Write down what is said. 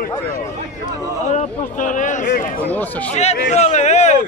Sjedi dole, ej!